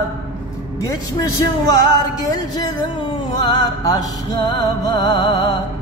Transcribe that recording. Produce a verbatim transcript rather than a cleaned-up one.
Geçmişin var, geleceğin var Aşgabat.